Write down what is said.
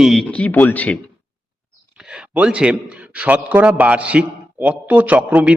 কি বলছে? বলছে শতকরা বার্ষিক কত চক্রবৃদ্ধি।